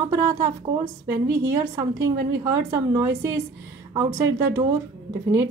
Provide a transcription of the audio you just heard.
रहा था। Of course, when we hear something, when we heard some noises outside the door, definitely.